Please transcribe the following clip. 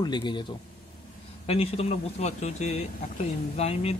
লেগে যেত। তাই নিশ্চয়ই তোমরা বুঝতে পারছো যে একটা এনজাইমের।